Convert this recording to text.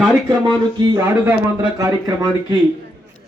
కార్యక్రమానికి, ఆడుదాం ఆంధ్ర కార్యక్రమానికి.